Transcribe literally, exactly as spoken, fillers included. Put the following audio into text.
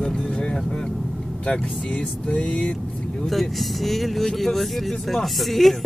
Движение. Такси стоит, люди. Такси, люди возле такси.